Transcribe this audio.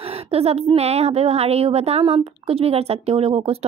तो सब मैं यहाँ पे खा रही हूँ बादाम, आप कुछ भी कर सकते हो लोगों को।